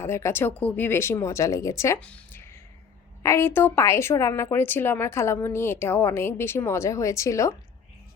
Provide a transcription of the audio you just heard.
তাদের কাছেও খুবই বেশি মজা লেগেছে। আর এই তো পায়েসও রান্না করেছিল আমার খালামণি, এটাও অনেক বেশি মজা হয়েছিল।